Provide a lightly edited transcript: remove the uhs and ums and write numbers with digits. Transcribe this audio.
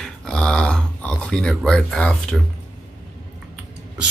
I'll clean it right after.